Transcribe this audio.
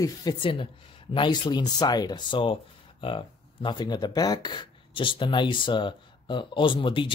Fits in nicely inside. So nothing at the back, just a nice OsmoDJI